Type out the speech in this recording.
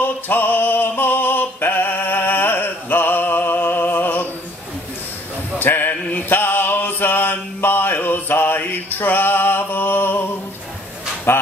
Tom o' Bedlam. 10,000 miles I've traveled.